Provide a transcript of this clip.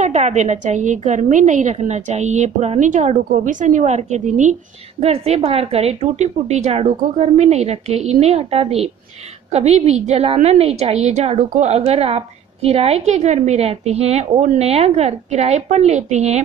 हटा देना चाहिए, घर में नहीं रखना चाहिए। पुरानी झाड़ू को भी शनिवार के दिन ही घर से बाहर करें। टूटी फूटी झाड़ू को घर में नहीं रखें, इन्हें हटा दें। कभी भी जलाना नहीं चाहिए झाड़ू को। अगर आप किराए के घर में रहते हैं और नया घर किराए पर लेते हैं।